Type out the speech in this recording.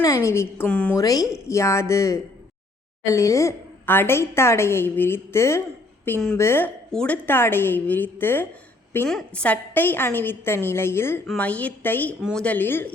அணிவிக்கும் முறை யாது? முதலில் அடைத்தாடையை விரித்து, பின்பு உடுத்தாடையை விரித்து, பின் சட்டை அணிவித்த நிலையில் மையித்தை முதலில்.